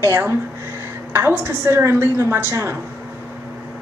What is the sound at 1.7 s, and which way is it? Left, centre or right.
Speech, right.